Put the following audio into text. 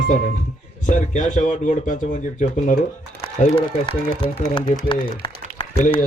Sir cash award కూడా పెంచమని చెప్పి చెప్తున్నారు. అది కూడా ఖచ్చితంగా పెంచుతారని చెప్పి తెలియజేస్తున్నారు.